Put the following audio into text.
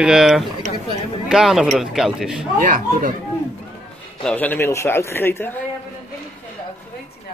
Kanen voordat het koud is. Ja, doe dat. Nou, we zijn inmiddels uitgegeten. Wij hebben een dingetje in de auto, weet je nou?